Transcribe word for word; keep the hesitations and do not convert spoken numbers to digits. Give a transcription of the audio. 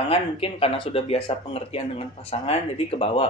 Mungkin karena sudah biasa pengertian dengan pasangan, jadi kebawa.